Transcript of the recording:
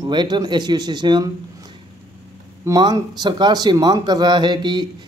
Veteran association सरकार से मांग कर रहा है कि।